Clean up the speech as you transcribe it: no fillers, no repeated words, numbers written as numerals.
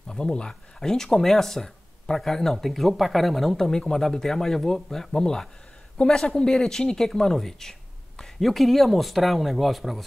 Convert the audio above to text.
Mas vamos lá. A gente começa pra não, tem jogo pra caramba, não também como a WTA, mas eu vou, né, vamos lá. Começa com Berrettini e Kecmanovic. E eu queria mostrar um negócio para vocês.